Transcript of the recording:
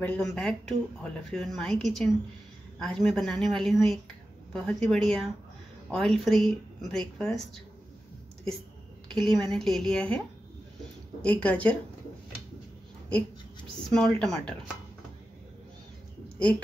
Welcome back to all of you in my kitchen. आज मैं बनाने वाली हूँ एक बहुत ही बढ़िया oil free breakfast. इसके लिए मैंने ले लिया है एक गाजर, एक स्मॉल टमाटर, एक